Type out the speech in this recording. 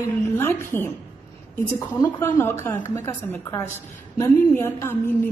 Like him. Nti kɔ no koraa na ɔka nka mɛka sɛ me crush na ne nua a mennim.